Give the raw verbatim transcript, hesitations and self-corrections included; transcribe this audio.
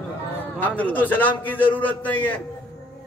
अब दुरूद सलाम की जरूरत नहीं है।